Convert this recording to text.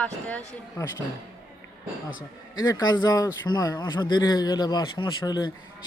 5টায় আসি। 5টায়। আচ্ছা, এই যে কাজ যাওয়ার সময় অনেক সময় দেরি হয়ে গেলে বা সমস্যা হলে।